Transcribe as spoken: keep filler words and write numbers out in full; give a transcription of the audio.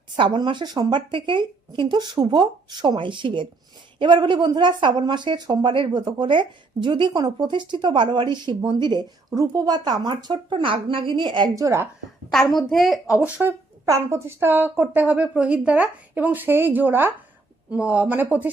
শ্রাবণ মাসের সোমবার থেকেই কিন্তু শুভ সময় শিবের। এবার বলি বন্ধুরা, শ্রাবণ মাসের সোমবারের ব্রত করে যদি কোনো প্রতিষ্ঠিত বারোয়ারি শিব মন্দিরে রূপো বা তামার ছোট্ট নাগনাগিনী একজোড়া, তার মধ্যে অবশ্যই প্রাণ প্রতিষ্ঠা করতে হবে পুরোহিত দ্বারা, এবং সেই জোড়া মানে প্রতিষ্ঠা।